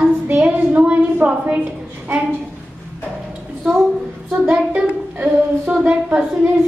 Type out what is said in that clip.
There is no any profit, and so that person is.